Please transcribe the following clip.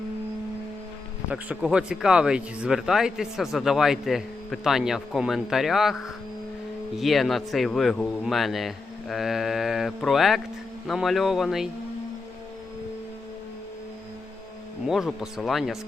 Так що, кого цікавить, звертайтеся, задавайте питання в коментарях. Є на цей вигул в мене проект намальований. Можу посилання.